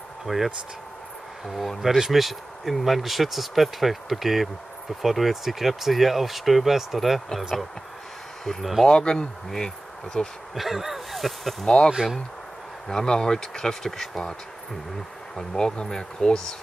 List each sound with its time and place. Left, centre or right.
0.3 s speech: centre
1.8 s speech: centre
8.5 s speech: centre
8.8 s speech: left
10.5 s speech: centre
11.6 s speech: left
12.9 s speech: left
15.3 s speech: left